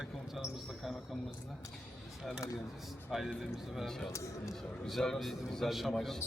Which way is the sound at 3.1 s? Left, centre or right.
Centre.